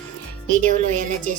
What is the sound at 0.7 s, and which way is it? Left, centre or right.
Speech, right.